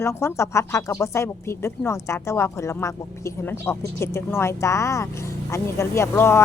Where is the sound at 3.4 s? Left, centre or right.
Left.